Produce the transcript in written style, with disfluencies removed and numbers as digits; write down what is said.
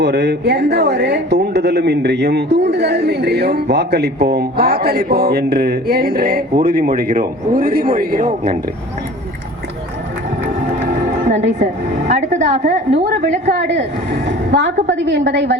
ஒரு எந்த ஒரு தூண்டுதலும் இன்றியும் வாக்களிப்போம் என்று உறுதிமொழிகிறோம். உறுதிமொழிகிறோம். நன்றி. நன்றி சார். அடுத்ததாக 100 விழுக்காடு வாக்குப்பதிவு என்பதை.